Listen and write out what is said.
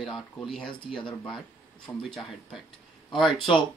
Virat Kohli has the other bat from which I had picked. All right, so